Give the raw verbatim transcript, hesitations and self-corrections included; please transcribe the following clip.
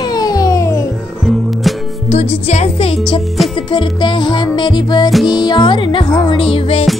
तुझ जैसे छत्तीस फिरते हैं, मेरी वर्गी और न होनी वे।